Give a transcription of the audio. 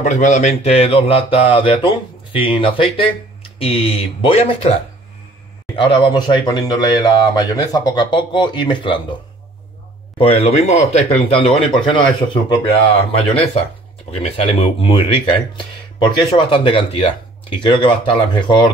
Aproximadamente 2 latas de atún sin aceite y voy a mezclar. Ahora vamos a ir poniéndole la mayonesa poco a poco y mezclando. Pues lo mismo os estáis preguntando, bueno, ¿y por qué no ha hecho su propia mayonesa? Porque me sale muy, muy rica, ¿eh? Porque he hecho bastante cantidad y creo que va a estar la mejor.